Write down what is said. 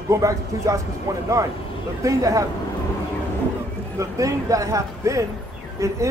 Going back to Ecclesiasticus 1:9, the thing that hath been, it